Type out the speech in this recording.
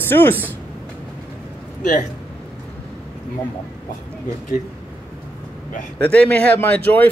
Jesús. That they may have my joy.